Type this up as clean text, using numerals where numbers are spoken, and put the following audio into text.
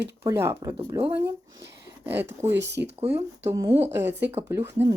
Поля продубльовані такою сіткою, тому цей капелюх не